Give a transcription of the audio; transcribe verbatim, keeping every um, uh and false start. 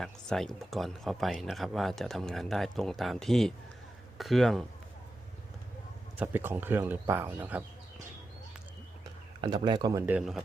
ใส่อุปกรณ์เข้าไปนะครับ ว่าจะทำงานได้ตรงตามที่ เครื่องสเปคของเครื่องหรือเปล่านะครับ อันดับแรกก็เหมือนเดิมนะครับ